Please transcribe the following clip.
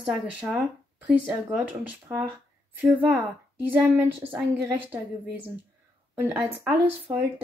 Da geschah, pries er Gott und sprach: Fürwahr, dieser Mensch ist ein Gerechter gewesen. Und als alles Volk